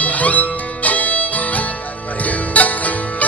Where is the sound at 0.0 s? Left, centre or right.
Left.